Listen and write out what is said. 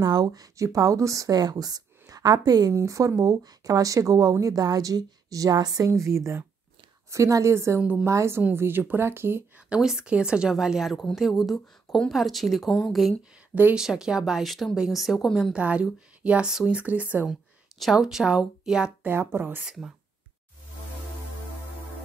De Pau dos Ferros. A PM informou que ela chegou à unidade já sem vida. Finalizando mais um vídeo por aqui, não esqueça de avaliar o conteúdo, compartilhe com alguém, deixe aqui abaixo também o seu comentário e a sua inscrição. Tchau, tchau e até a próxima!